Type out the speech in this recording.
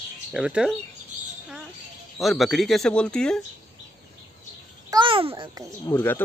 क्या बेटा? हाँ। और बकरी कैसे बोलती है? मुर्गा तो।